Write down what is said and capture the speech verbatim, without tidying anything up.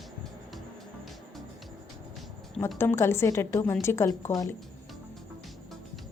మొత్తం కలిసేటట్టు మంచిగా కలుపుకోవాలి.